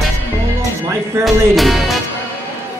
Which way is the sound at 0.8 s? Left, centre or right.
Right.